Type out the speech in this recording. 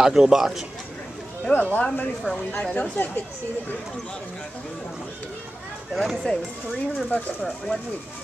Back of the box. It was a lot of money for a week. I told you I could see the difference in the But like I say, it was $300 for 1 week.